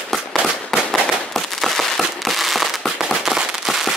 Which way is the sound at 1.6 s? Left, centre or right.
Centre.